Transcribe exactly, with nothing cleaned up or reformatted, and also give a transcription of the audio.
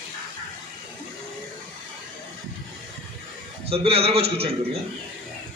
సభ్యులు ఎదురుకొచ్చి కూర్చోండి కొద్దిగా.